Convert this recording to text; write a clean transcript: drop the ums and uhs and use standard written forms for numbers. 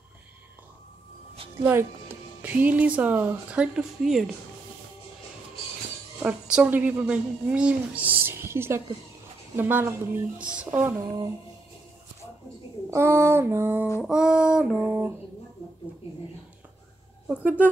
Like, the Peelies are kind of weird. But so many people make memes. He's like the man of the memes. Oh no. Oh no. Oh no. Look at the